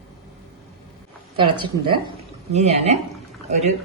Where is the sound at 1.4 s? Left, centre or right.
Centre.